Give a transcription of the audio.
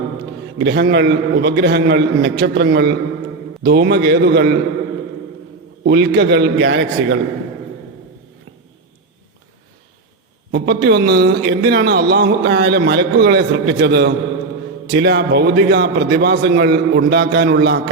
ഗ്രഹങ്ങൾ, ഉപഗ്രഹങ്ങൾ, നക്ഷത്രങ്ങൾ, ധൂമകേതുകൾ, ഉൽക്കകൾ, ഗാലക്സികൾ. 31. എന്തിനാണ് അള്ളാഹു തആല മലക്കുകളെ സൃഷ്ടിച്ചത്? ചില ഭൗതിക പ്രതിഭാസങ്ങൾ ഉണ്ടാക്കാനുള്ള